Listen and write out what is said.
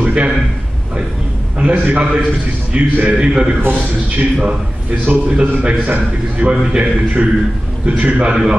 Again, like, unless you have the expertise to use it, even though the cost is cheaper, it doesn't make sense because you won't be getting the true value out.